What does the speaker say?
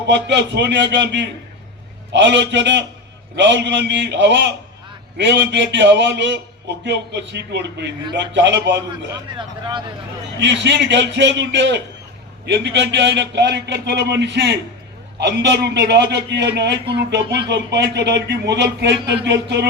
పక్క సోనియా గాంధీ ఆలోచన, రాహుల్ గాంధీ హవా, రేవంత్ రెడ్డి హవాలో ఒకే ఒక్క సీటు ఓడిపోయింది. నాకు చాలా బాధ ఉంది. ఈ సీటు గెలిచేది ఉండే, ఎందుకంటే ఆయన కార్యకర్తల మనిషి. అందరూ ఉన్న రాజకీయ నాయకులు డబ్బులు సంపాదించడానికి మొదలు ప్రయత్నం చేస్తారు.